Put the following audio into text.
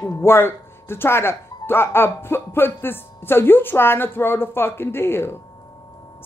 Work to try to put this. So you trying to throw the fucking deal.